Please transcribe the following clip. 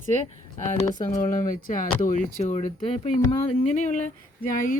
ദിവസങ്ങളോളം വെച്ച് അത് ഒഴിച്ച് കൊടുത്ത് ഇപ്പം ഇങ്ങനെയുള്ള ജൈവ.